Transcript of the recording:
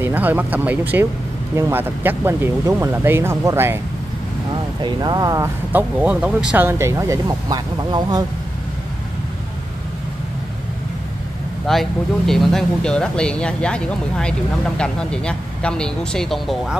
Thì nó hơi mất thẩm mỹ chút xíu, nhưng mà thực chất bên chị của chú mình là đi nó không có rè. Đó, thì nó tốt gỗ hơn tốt nước sơn anh chị, nó vậy chứ mộc mạc nó vẫn ngon hơn. Đây cô chú anh chị mình thấy Future rất liền nha, giá chỉ có 12 triệu 500 cành thôi anh chị nha. Cam niền Gucci toàn bộ, áo.